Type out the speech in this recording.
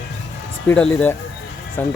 ಸ್ಪೀಡಲ್ಲಿದೆ. ಸನ್.